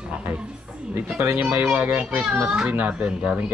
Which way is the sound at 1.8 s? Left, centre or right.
Right.